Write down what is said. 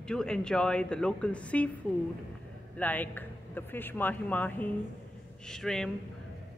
Do enjoy the local seafood like the fish mahimahi, shrimp,